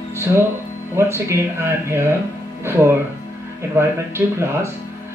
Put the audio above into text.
So once again I am here for Environment 2 class.